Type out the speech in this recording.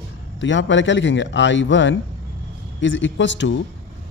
तो यहाँ पर पहले क्या लिखेंगे, I1 is equals to।